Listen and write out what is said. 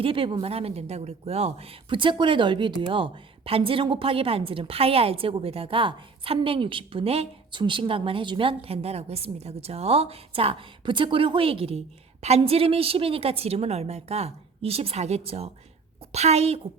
비례 배분만 하면 된다고 그랬고요. 부채꼴의 넓이도요. 반지름 곱하기 반지름 파이 r제곱에다가 360분의 중심각만 해주면 된다라고 했습니다. 그죠? 자, 부채꼴의 호의 길이. 반지름이 10이니까 지름은 얼마일까? 24겠죠. 파이.